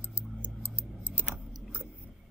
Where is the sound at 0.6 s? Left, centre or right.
Left.